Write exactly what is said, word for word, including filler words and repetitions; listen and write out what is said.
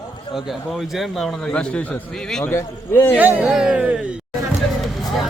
Okay. അപ്പോൾ വിജയം ഉണ്ടാവണം. Best wishes. Okay.